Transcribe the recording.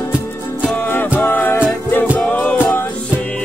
My heart will go on.